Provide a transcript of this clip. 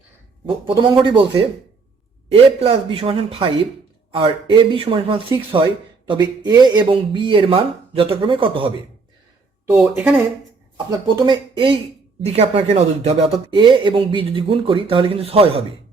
প্রথম অঙ্কটি বলছে এ প্লাস বি সমান 5 আর এ বি সমান সমান 6 হয়, তবে এ এবং বি এর মান যথাক্রমে কত হবে? তো এখানে আপনার প্রথমে এই দিকে আপনাকে নজর দিতে হবে, অর্থাৎ এ এবং বি যদি গুণ করি তাহলে কিন্তু 6 হবে।